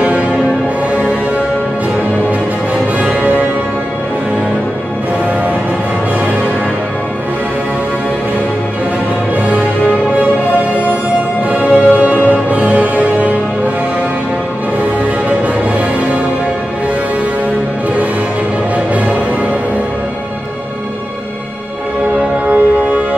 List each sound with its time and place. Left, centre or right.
3.0 s music: right
11.5 s music: right
15.2 s music: right
22.5 s music: right